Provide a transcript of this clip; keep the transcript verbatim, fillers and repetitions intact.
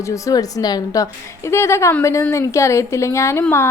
Juice മേടിച്ചിട്ടുണ്ടായിരുന്നു കേട്ടോ. ഇതേതാ കമ്പനിയൊന്നും എനിക്കറിയത്തില്ല. ഞാൻ.